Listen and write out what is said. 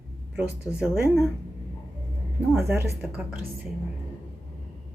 Просто зелена, ну а зараз така красива.